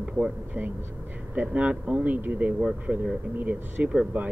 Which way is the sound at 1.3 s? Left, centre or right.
Right.